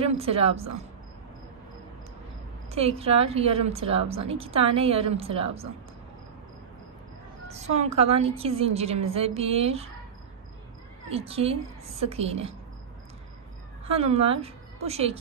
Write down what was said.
Yarım trabzan. Tekrar yarım trabzan. 2 tane yarım trabzan. Son kalan iki zincirimize 1 2 sık iğne. Hanımlar bu şekilde.